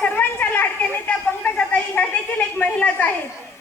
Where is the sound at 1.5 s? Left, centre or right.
Centre.